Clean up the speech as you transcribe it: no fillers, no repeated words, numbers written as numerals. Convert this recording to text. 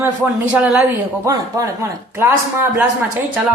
Phone નિશાળે લાવી શકો, પણ ક્લાસમાં બ્લાસમાં છે ચલાવ.